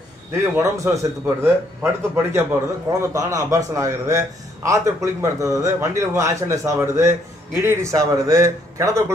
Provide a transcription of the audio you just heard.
திடீர்னு உடம்பு சரியில்லை செத்து போயிடுது, படுத்து படிக்க போகிறது, குழந்தை தானே அபார்சன் ஆகிறது, ஆற்றுல குளிக்கும் போகிறது, வண்டியில் போய் ஆக்சிடென்ட் சாவது, இடி இடி சாவது, கிணத்துல.